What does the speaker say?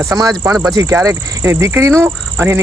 સમાજ પણ પછી ક્યારેક એની દીકરીનું અને એની